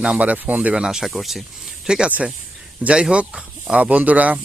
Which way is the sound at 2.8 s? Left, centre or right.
Right.